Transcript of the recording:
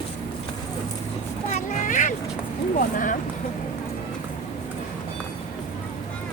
บ่อน้ำ บ่อน้ำ